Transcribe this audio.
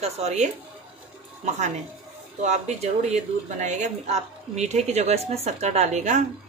और ये मखाने। तो आप भी ज़रूर ये दूध बनाइएगा। आप मीठे की जगह इसमें शक्कर डालिएगा।